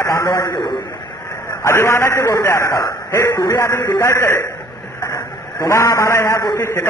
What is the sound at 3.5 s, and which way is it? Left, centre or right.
Speech, left.